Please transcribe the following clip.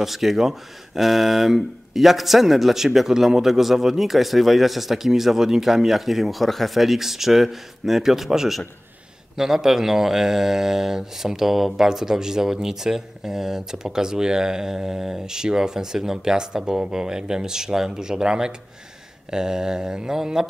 Jak cenne dla Ciebie, jako dla młodego zawodnika, jest rywalizacja z takimi zawodnikami jak, nie wiem, Jorge Felix czy Piotr Parzyszek? No na pewno są to bardzo dobrzy zawodnicy, co pokazuje siłę ofensywną Piasta, bo jak wiemy, strzelają dużo bramek. No na